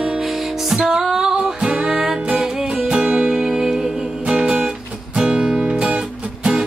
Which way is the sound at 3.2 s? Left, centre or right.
Centre.